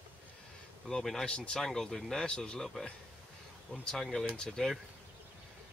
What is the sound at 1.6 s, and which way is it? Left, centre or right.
Speech, centre.